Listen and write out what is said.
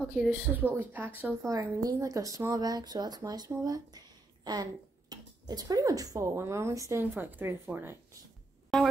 Okay, this is what we've packed so far, and we need like a small bag, so that's my small bag. And it's pretty much full, and we're only staying for like 3 or 4 nights. Now we're